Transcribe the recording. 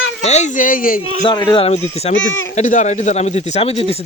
এই যে, এই এই ধর, এটা ধর, আমি দিতেছি, আমি এটি ধর, এটি ধর, আমি দিতেছি, আমি দিতেছি।